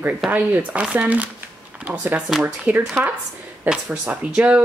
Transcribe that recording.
Great value, it's awesome. Also got some more tater tots. That's for Sloppy Joe.